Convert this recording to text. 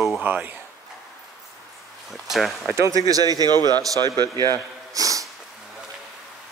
High. But I don't think there's anything over that side, but yeah.